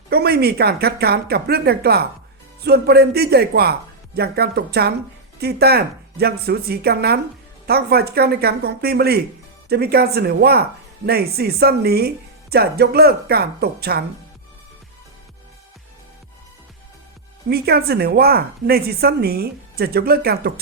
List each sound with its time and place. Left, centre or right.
0.1 s speech: right
17.5 s speech: right